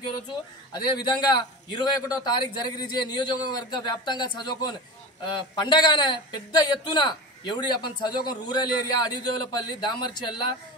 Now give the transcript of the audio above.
అదే విధంగా 21వ తారీఖు జరిగిరిజే నియోజకవర్గ వ్యాప్తంగా చదువుకోని పండగానే పెద్ద ఎత్తున ఎవడి అపన్ చదువుకోని రూరల్ ఏరియా అడిదేవులపల్లి, దామరచెల్ల,